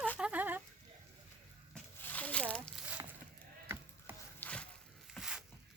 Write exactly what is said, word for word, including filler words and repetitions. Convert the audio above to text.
What is that?